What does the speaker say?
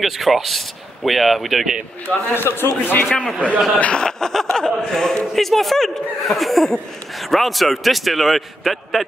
Fingers crossed we do get in. Stop talking to your camera, please. He's my friend. Round two, distillery.